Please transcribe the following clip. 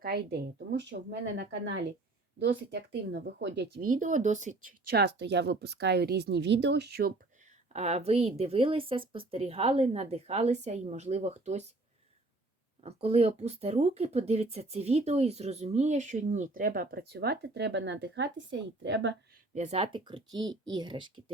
Ідея, тому що в мене на каналі досить активно виходять відео, досить часто я випускаю різні відео, щоб ви дивилися, спостерігали, надихалися і, можливо, хтось, коли опусте руки, подивиться це відео і зрозуміє, що ні, треба працювати, треба надихатися і треба в'язати круті іграшки.